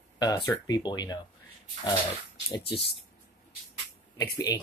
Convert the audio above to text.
Certain people, you know. It just makes me